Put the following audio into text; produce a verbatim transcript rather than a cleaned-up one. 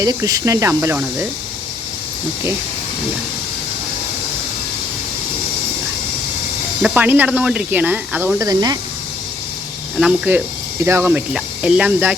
ഇത് കൃഷ്ണന്റെ അമ്പലമാണത്. ഓക്കെ, ഇവിടെ പണി നടന്നുകൊണ്ടിരിക്കുകയാണ്. അതുകൊണ്ട് തന്നെ നമുക്ക് ഇതാകാൻ പറ്റില്ല. എല്ലാം ഇതാക്കി.